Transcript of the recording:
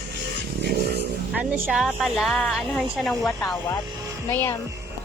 Ano siya pala? Anuhan siya ng watawat. Na yan.